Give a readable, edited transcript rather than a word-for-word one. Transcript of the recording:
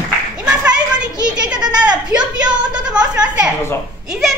今最後に聞いていただいたのはピヨピヨ音頭と申しまして、どうぞ。以前。